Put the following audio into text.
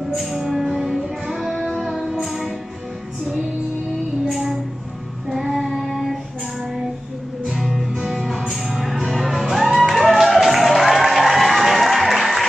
Rwy'n amau ti yn berffaith.